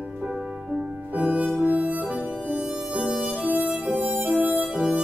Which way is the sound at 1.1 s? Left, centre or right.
Right.